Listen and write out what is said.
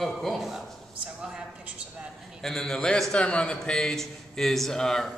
Oh, cool. So we'll have pictures of that. And then the last item on the page is our